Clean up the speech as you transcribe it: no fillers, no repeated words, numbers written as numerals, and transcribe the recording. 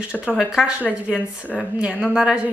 Jeszcze trochę kaszleć, więc nie, no na razie.